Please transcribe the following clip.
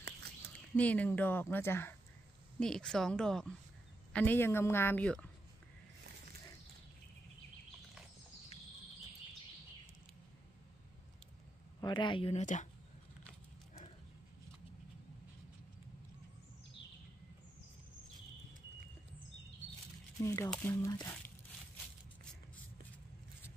นี่หนึ่งดอกเนาะจ้ะ นี่อีกสองดอก อันนี้ยังงามๆ อยู่ พอได้อยู่เนาะจ้ะ นี่ดอกหนึ่งเนาะจ้ะ